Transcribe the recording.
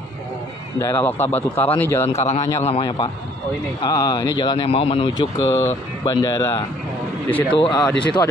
Daerah Loktabat Utara nih, Jalan Karanganyar namanya, Pak. Oh, ini. Ini jalan yang mau menuju ke bandara. Di situ ada.